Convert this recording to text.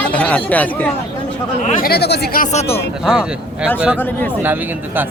আজকে আজকে। সেটাই তো কইছি, কাঁচা তো। আচ্ছা, এই যে একবারে নাভি কিন্তু।